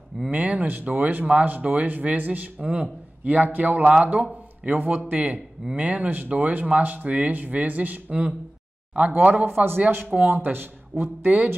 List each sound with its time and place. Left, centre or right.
0.3 s a man's voice: right